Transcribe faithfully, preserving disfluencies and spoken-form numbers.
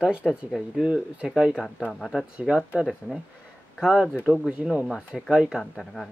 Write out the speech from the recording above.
私たちがいる世界観とはまた違ったですね、カーズ独自のまあ世界観っていうのがある。